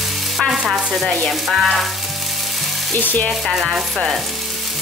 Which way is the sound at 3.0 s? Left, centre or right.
Left.